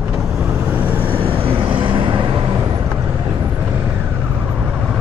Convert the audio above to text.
(no speech)